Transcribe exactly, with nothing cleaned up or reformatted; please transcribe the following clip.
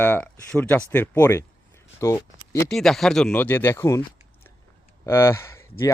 সূর্যাস্তের পরে। তো এটি দেখার জন্য যে দেখুন যে।